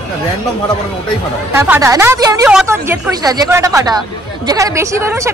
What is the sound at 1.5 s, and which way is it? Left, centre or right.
Speech, centre.